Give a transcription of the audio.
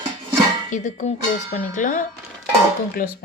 இதுக்கும் க்ளோஸ் பண்ணிக்கலாம், இதுக்கும் க்ளோஸ்.